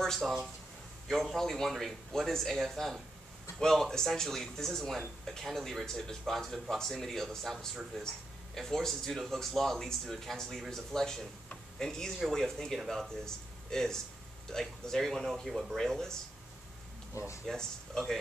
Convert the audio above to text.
First off, you're probably wondering, what is AFM? Well, essentially, this is when a cantilever tip is brought into the proximity of a sample surface, and forces due to Hooke's law leads to a cantilever's deflection. An easier way of thinking about this is, like, does everyone know here what Braille is? Well, yes? Okay.